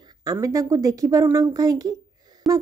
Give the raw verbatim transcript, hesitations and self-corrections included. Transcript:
ଆମେ ତାଙ୍କୁ ଦେଖିପାରୁନାହୁଁ କାହିଁକି?